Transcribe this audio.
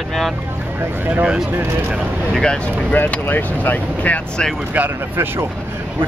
Man. Thanks, Kendall. You guys, congratulations. I can't say we've got an official.